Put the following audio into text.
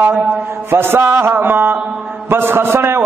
فساہما، بس خسنے۔